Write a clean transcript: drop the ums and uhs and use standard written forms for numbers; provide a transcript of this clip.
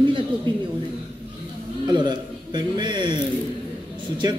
Dimmi la tua opinione. Allora, per me su certi